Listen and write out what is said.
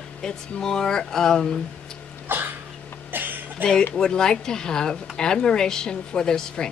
It's more, they would like to have admiration for their strength.